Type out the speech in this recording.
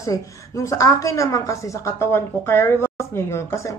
Kasi, yung sa akin naman kasi sa katawan ko, carry niya yun. Kasi ang